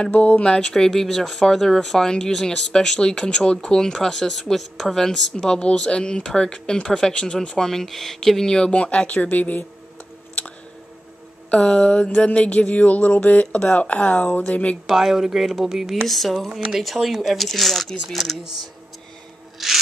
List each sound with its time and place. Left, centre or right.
0.0 s speech: left
8.7 s speech: left
11.5 s speech: left
14.9 s speech: centre
16.1 s speech: centre
19.6 s rub: centre